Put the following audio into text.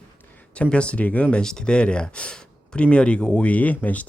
챔피언스리그 맨시티 대 레알, 프리미어리그 5위 맨시티.